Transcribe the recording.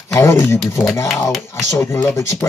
I heard of you before. Now I saw you in Love Express.